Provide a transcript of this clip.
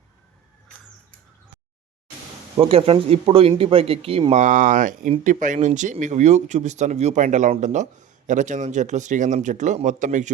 Okay friends, ఇప్పుడు ఇంటి పైకి ఎక్కి మా ఇంటి పై నుంచి మీకు వ్యూ చూపిస్తాను. వ్యూ పాయింట్ ఎలా ఉంటుందో, ఎర్రచందనం చెట్లు, శ్రీగంధం చెట్లు మొత్తం మీకు.